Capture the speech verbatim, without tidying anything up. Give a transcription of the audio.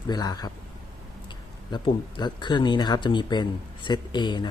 เวลาครับ แล้วปุ่มแล้วเครื่องนี้นะครับจะมีเป็น set A นะ